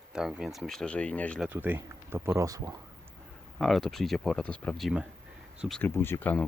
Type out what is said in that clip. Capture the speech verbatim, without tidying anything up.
Tak więc myślę, że i nieźle tutaj to porosło. Ale to przyjdzie pora, to sprawdzimy. Subskrybujcie kanał.